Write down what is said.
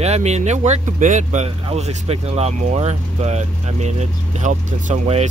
Yeah, I mean, it worked a bit, but I was expecting a lot more. But I mean, it helped in some ways.